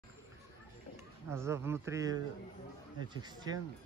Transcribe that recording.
А за внутри этих стен.